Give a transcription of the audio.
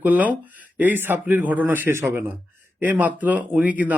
করলেও এই ছাপড়ির ঘটনা শেষ হবে না। এই মাত্র উনি কিন্তু।